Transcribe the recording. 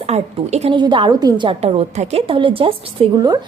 R2। এখানে যদি আরও তিন চারটা রোধ থাকে, তাহলে জাস্ট সেগুলোর